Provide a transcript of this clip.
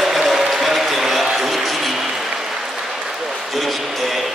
いまの決まり手は寄り切り。寄り切って。